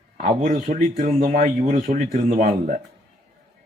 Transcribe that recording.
அவர் சொல்லி திருந்துமா, இவர் சொல்லி திருந்துமா இல்லை.